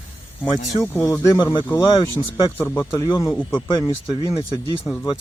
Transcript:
Мацюк Володимир Миколайович, інспектор батальйону УПП міста Вінниця, дійсно до.